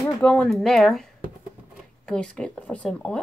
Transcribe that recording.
You're going in there. Can we squeeze it for some oil?